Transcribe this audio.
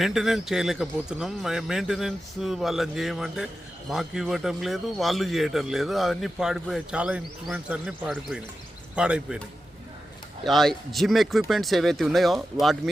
Maintenance చేయలేకపోతున్నాం. Maintenance వాళ్ళని చేయమంటే మాకు ఇవ్వటం లేదు, వాళ్ళు చేయటం లేదు. అవన్నీ పాడిపోయాయి. చాలా ఇన్స్ట్రుమెంట్స్ అన్నీ పాడైపోయినాయి. ఆ జిమ్ ఎక్విప్మెంట్స్ ఏవైతే ఉన్నాయో వాటి.